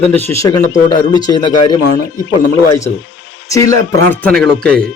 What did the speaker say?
തന്റെ ശിഷ്യഗണത്തോട് അരുളി ചെയ്യുന്ന കാര്യമാണ് ഇപ്പോൾ നമ്മൾ വായിച്ചത്. ചില പ്രാർത്ഥനകളൊക്കെ